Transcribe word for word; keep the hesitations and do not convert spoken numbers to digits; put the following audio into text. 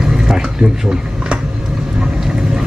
ไปเลือกชม